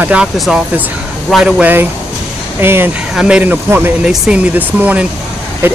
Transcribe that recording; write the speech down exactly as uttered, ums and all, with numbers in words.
My doctor's office right away, and I made an appointment, and they seen me this morning at